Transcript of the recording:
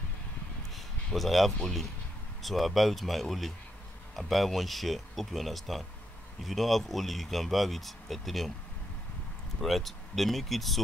Because I have Oly, so I buy with my Oly. I buy one share. Hope you understand. If you don't have Oly, you can buy with Ethereum, right? They make it so.